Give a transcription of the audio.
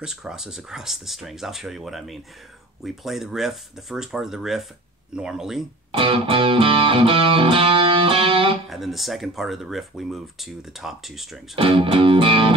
Crisscrosses across the strings. I'll show you what I mean. We play the riff, the first part of the riff normally, and then the second part of the riff we move to the top two strings.